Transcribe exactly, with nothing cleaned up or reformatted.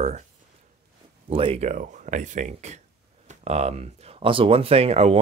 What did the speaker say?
Lego, I think. Um, also, one thing I want.